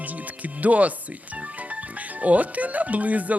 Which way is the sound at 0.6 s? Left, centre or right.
Right.